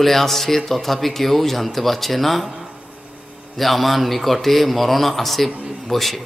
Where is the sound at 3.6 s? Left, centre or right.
Centre.